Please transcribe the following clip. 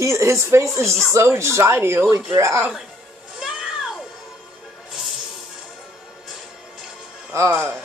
His face is so shiny, holy crap.